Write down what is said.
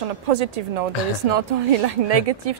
On a positive note, that it's not only like negative.